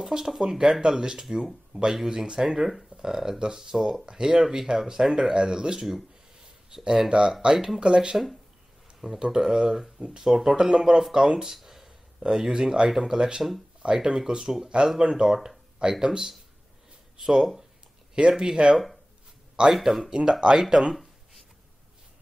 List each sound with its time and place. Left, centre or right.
0.0 s speech: centre
1.7 s speech: right
3.7 s speech: centre
4.0 s speech: centre
7.1 s speech: right
15.0 s speech: right
15.2 s speech: centre
18.1 s speech: centre
19.7 s speech: centre